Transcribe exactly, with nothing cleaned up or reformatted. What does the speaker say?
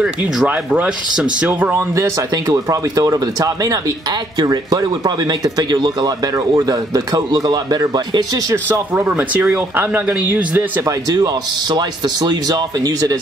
If you dry brushed some silver on this, I think it would probably throw it over the top. May not be accurate, but it would probably make the figure look a lot better, or the, the coat look a lot better, but it's just your soft rubber material. I'm not going to use this. If I do, I'll slice the sleeves off and use it as